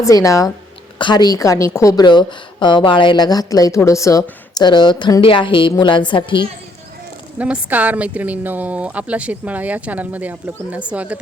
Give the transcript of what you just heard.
आज आहे ना खारीक आणि खोबरं वाळायला घातलं आहे थोडंसं, तर थंडी आहे मुलांसाठी. नमस्कार मैत्रिणींनो, आपला शेतमळा या चॅनलमध्ये आपलं पुन्हा स्वागत.